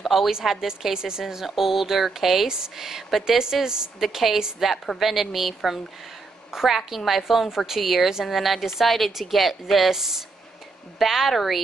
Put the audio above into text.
I've always had this case. This is an older case, but this is the case that prevented me from cracking my phone for 2 years, and then I decided to get this battery.